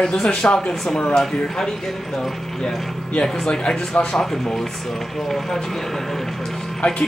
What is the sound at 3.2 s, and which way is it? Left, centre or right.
Speech, centre.